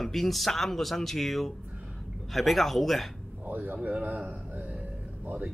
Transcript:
邊三個生肖係比較好嘅？我哋咁樣啦，我哋。